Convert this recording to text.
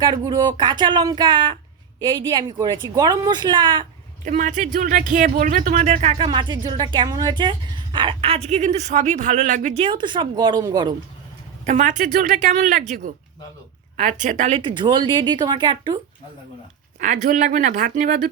লঙ্কার গুঁড়ো, কাঁচা লঙ্কা, এই দিয়ে আমি করেছি, গরম মশলা। তো মাছের ঝোলটা খেয়ে বলবে তোমাদের কাকা মাছের ঝোলটা কেমন হয়েছে। আর আজকে কিন্তু সবই ভালো লাগবে, যেহেতু সব গরম গরম। তা মাছের ঝোলটা কেমন লাগছে গো? ভালো। আচ্ছা, তাহলে একটু ঝোল দিয়ে দিই তোমাকে একটু। ভালো লাগবে না। আর ঝোল লাগবে না? ভাত নেবা?